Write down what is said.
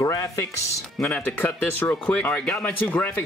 graphics. I'm gonna have to cut this real quick. All right, got my two graphics.